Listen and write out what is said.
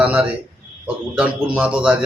राहणार आहे. मग उड्डाणपूल महत्त्वाचा आहे.